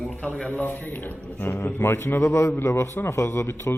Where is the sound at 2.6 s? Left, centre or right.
Left.